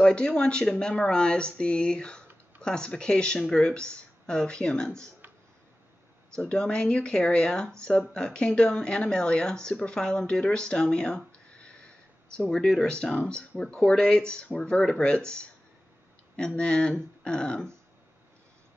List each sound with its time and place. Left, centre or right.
0.0 s speech: centre
6.3 s speech: centre
13.1 s speech: left